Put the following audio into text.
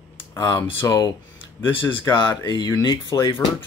So this has got a unique flavor.